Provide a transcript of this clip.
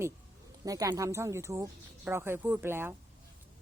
ในการทำช่อง YouTube เราเคยพูดไปแล้ว